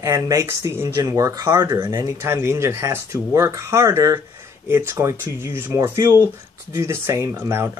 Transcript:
and makes the engine work harder. And anytime the engine has to work harder, it's going to use more fuel to do the same amount